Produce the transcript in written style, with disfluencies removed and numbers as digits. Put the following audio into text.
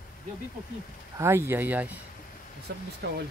Deu bem pouquinho. Ai, ai, ai. É só pra buscar óleo.